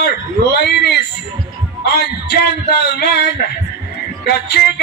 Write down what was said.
Ladies and gentlemen, the chicken.